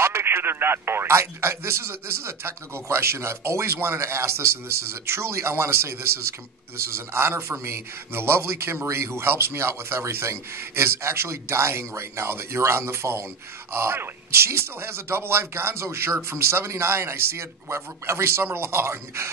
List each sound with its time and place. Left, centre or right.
0.0 s a man's voice: right